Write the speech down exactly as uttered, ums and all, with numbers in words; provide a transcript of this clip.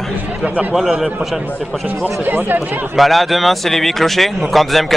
Tu vas faire quoi la, la prochaine, tes prochaines courses, c'est quoi tes prochaines Bah là, demain c'est les huit clochers, donc en deuxième.